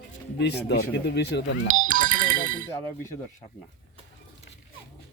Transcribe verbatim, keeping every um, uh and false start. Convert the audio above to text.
বিষ দর, কিন্তু বিষধর না। আসলে এটা কিন্তু আবার বিষধর সাপ না।